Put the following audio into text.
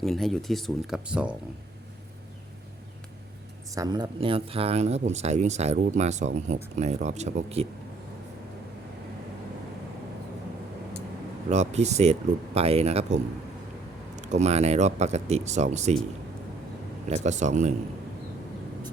มินให้อยู่ที่ 0 กับ 2สำหรับแนวทางนะครับผมสายวิ่งสายรูดมา 26 ในรอบเฉพาะกิจ รอบพิเศษหลุดไปนะครับผม ก็มาในรอบปกติ 24 และก็ 21